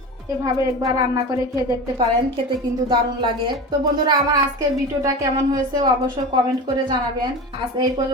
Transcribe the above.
এভাবে একবার রান্না করে খেয়ে দেখতে পারেন, খেতে কিন্তু দারুণ লাগে। তো বন্ধুরা, আমার আজকের ভিডিওটা কেমন হয়েছে অবশ্যই কমেন্ট করে জানাবেন। আজ এই পর্যন্ত।